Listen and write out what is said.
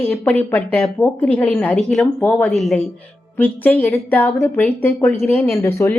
இப்படிப்பட்ட போக்கிரிகளின் அருகிலும் போவதில்லை. பிச்சை எடுத்தாவது பிழைத்துக் கொள்கிறேன் என்று சொல்லி.